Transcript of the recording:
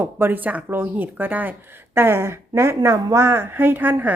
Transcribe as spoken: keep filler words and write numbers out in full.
บริจาคโลหิตก็ได้ แต่แนะนำว่าให้ท่านหา